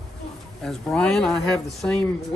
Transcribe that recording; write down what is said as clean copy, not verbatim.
As Brian, I have the same.